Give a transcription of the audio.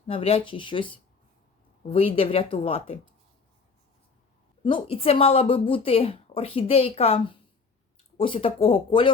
Навряд чи щось вийде врятувати. Ну, і це мала би бути орхідейка ось такого кольору.